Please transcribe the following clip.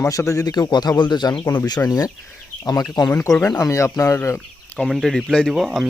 আমার সাথে যদি কেউ কথা বলতে চান কোনো বিষয় নিয়ে, আমাকে কমেন্ট করবেন, আমি আপনার কমেন্টে রিপ্লাই দিব। আমি।